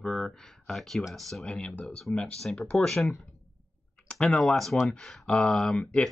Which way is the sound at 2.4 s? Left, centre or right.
Centre.